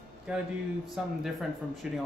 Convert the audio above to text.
Gotta do something different from shooting.